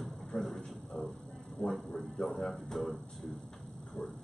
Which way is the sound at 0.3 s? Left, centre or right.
Centre.